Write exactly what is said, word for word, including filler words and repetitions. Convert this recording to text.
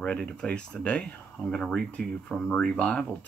Ready to face the day. I'm gonna read to you from Revival.